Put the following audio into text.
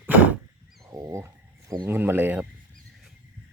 โหฟุ้งขึ้นมาเลยครับ